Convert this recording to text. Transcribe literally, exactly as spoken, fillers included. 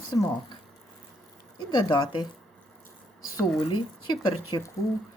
Смак. І додати солі чи перчику.